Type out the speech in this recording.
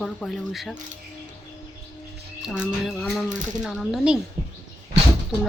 করো পয়লা বৈশাখ। আমার মনে তো কোনো আনন্দ নেই। তোমরা।